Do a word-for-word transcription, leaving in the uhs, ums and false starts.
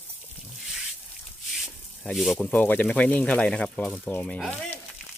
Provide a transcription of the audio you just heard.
ถ้าอยู่กับคุณพ่อก็จะไม่ค่อยนิ่งเท่าไหร่นะครับเพราะว่าคุณพ่อไม่